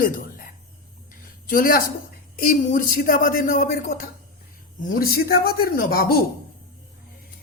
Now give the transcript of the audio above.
ধরলেন। চলে আসবো এই মুর্শিদাবাদের নবাবের কথা। মুর্শিদাবাদের নবাবও।